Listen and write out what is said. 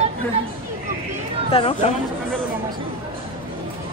Está enojado. Vamos a cambiar de mamá, ¿sí?